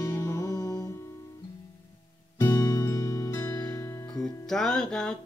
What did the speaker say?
Ku tak.